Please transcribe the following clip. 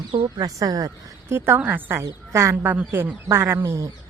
ผู้ประเสริฐที่ต้องอาศัยการบำเพ็ญบารมี